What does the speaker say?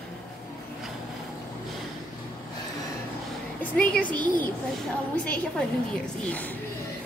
It's New Year's Eve. But we stay here for New Year's Eve.